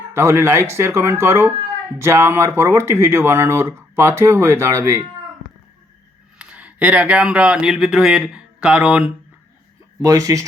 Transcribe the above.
তাহলে like, share, comment করো, যা আমার পরবর্তী ভিডিও বানানোর পাথেয় হয়ে দাঁড়াবে। এর আগে আমরা নীল বিদ্রোহের কারণ, বৈশিষ্ট্য।